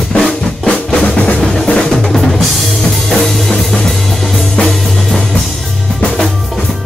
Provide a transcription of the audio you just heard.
(no speech)